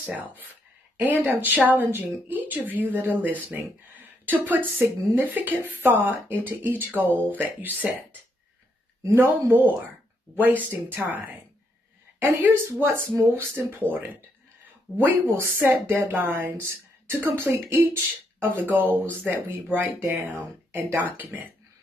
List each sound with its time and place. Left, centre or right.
1.0 s speech: right